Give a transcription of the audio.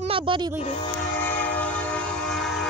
My buddy leader.